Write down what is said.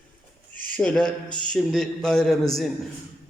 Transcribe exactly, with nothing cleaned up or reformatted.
Şöyle şimdi dairemizin.